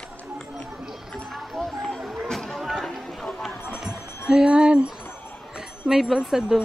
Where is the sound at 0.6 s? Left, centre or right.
Centre.